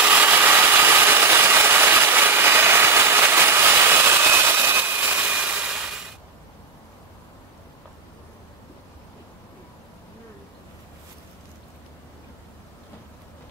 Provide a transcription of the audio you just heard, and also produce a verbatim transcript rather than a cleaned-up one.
(no speech)